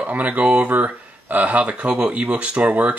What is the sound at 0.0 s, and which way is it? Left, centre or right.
Speech, right.